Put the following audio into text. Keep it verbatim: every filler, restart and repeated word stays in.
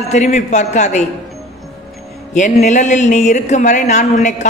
திரும்பி பார்க்காதே. என் நிழலில் நீ இருக்கும் வரை நான் உன்னை.